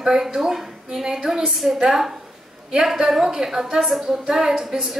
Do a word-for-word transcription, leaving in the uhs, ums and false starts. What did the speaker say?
Пойду, не найду ни следа. Я к дороге, а та заплутает в безлюдном.